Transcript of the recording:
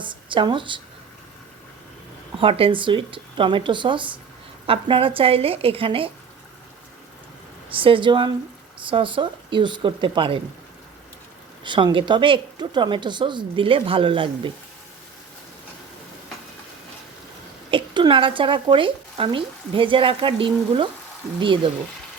চামচ hot and sweet tomato sauce. আপনারা চাইলে এখানে শেজওয়ান সসও ইউজ করতে পারেন সঙ্গে, তবে একটু টমেটো সস দিলে ভালো লাগবে। একটু নাড়াচাড়া করে আমি ভেজে রাখা ডিমগুলো দিয়ে দেবো।